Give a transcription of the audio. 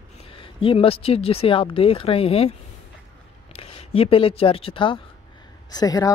ये मस्जिद जिसे आप देख रहे हैं ये पहले चर्च था। सहरा।